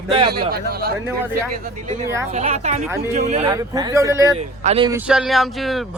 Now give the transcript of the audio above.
धन्यवाद. या तुम्ही या. चला, आता आम्ही खूप जेवलेलो. आणि आम्ही खूप जेवलेले आहेत आणि विशालने आमची.